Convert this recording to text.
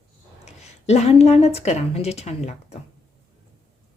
लहान लहानच करा म्हणजे छान लागतं.